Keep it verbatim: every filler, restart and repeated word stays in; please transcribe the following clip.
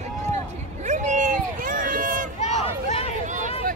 Ruby, again!